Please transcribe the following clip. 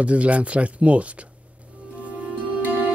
These landslides most.